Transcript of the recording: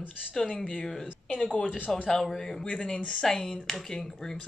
Stunning views in a gorgeous hotel room with an insane looking room.